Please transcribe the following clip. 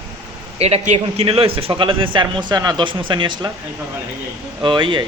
এটা কি এখন কিনে লইছো? সকালে যে 4 মোচা না 10 মোচা নিয়ে আসলা? ও এই।